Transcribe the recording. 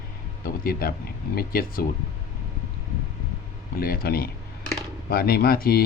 ตัวบ่ติดดับนี่มันมีเจ็ดสูตร มันเหลือเท่านี้ บาดนี้มาที่